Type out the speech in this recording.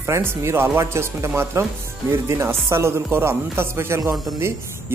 Friends, మీరు అలవాటు చేసుకుంటే మాత్రం మీరు దీన్ని అస్సలు వదులుకోరు, అంత స్పెషల్గా ఉంటుంది.